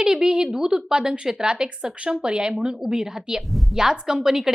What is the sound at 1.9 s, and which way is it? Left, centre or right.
A woman's voice, right.